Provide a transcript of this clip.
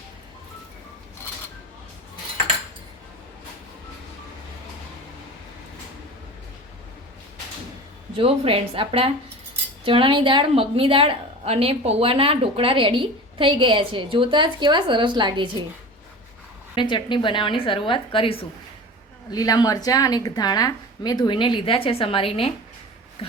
જો ફ્રેન્ડ્સ, આપણા ચણાની દાળ, મગની દાળ અને પૌવાના ઢોકળા રેડી થઈ ગયા છે. જોતાં જ કેવા સરસ લાગે છે. આપણે ચટણી બનાવવાની શરૂઆત કરીશું. લીલા મરચાં અને ધાણા મેં ધોઈને લીધા છે સમારીને.